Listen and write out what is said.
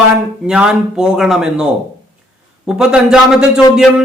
ഞാൻ പോകണമെന്നോ. 35-ാമത്തെ ചോദ്യം.